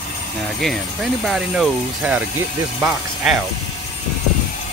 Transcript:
Now again, if anybody knows how to get this box out,